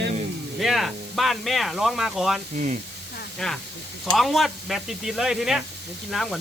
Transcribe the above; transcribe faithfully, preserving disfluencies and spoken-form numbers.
เนี่ยบ้านแม่ร้องมาก่อน อืม อ่ะสองงวดแบบติดๆเลยทีเนี้ยเดี๋ยวกินน้ำก่อน.